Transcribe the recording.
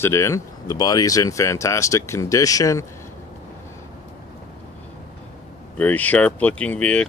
In. The body's in fantastic condition. Very sharp looking vehicle.